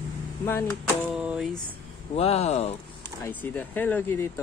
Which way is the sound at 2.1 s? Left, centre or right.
Left.